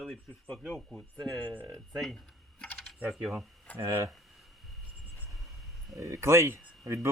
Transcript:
Липшу шпакльовку, це цей, як його, клей.